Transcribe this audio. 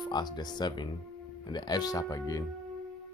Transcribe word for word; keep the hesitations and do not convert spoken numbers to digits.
As the seven and the F sharp again.